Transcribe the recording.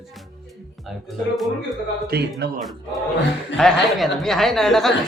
ऐकून. ठीक आहे, नको वाटत. हाय हाय, मी आता मी आहे ना, नका.